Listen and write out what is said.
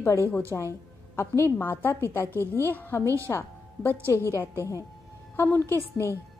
बड़े हो जाएं, अपने माता पिता के लिए हमेशा बच्चे ही रहते हैं। हम उनके स्नेह।